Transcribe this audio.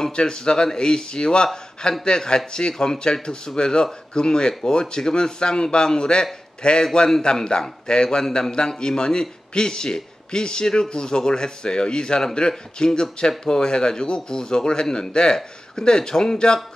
검찰 수사관 A씨와 한때 같이 검찰 특수부에서 근무했고 지금은 쌍방울의 대관 담당 임원인 B씨를 구속을 했어요. 이 사람들을 긴급 체포해가지고 구속을 했는데, 근데 정작